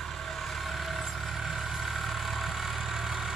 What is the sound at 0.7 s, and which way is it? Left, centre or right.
Vehicle, centre.